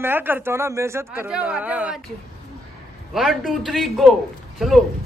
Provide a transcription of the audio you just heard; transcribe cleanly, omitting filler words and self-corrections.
मैं करता हूँ ना, मेरे साथ करो ना। 1 2 3 गो, चलो।